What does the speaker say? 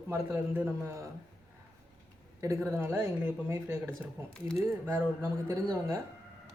மரத்துலேருந்து நம்ம எடுக்கிறதுனால எங்களுக்கு எப்போவுமே ஃப்ரீயாக கிடச்சிருக்கும். இது வேறு ஒரு நமக்கு தெரிஞ்சவங்க.